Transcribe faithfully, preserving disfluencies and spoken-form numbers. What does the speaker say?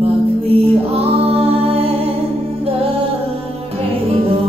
Buckley on the radio.